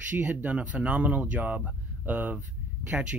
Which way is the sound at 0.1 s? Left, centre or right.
Right.